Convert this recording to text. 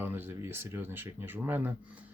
Діагнозів і серйозніших, ніж у мене.